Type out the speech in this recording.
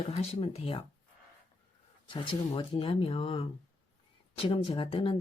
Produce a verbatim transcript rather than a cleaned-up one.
하시면 돼요. 자, 지금 어디냐면 지금 제가 뜨는